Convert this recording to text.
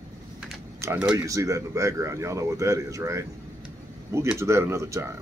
I know you see that in the background. Y'all know what that is, right? We'll get to that another time.